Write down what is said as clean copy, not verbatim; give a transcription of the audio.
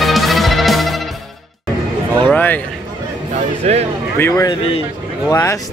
All right, that was it. We were the last